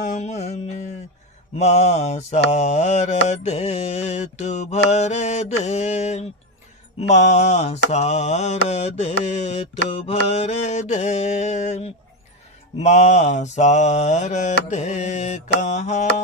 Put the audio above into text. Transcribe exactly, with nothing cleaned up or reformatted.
में। माँ शारदे तू भर दे, माँ शारदे तू भर दे, माँ शारदे कहाँ।